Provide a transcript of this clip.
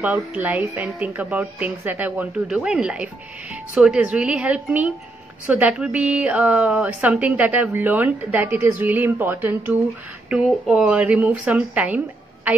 About life and think about things that I want to do in life. So it has really helped me. So that will be something that I've learned, that it is really important to remove some time. I